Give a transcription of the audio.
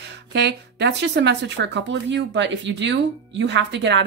Okay, that's just a message for a couple of you, but if you do, you have to get out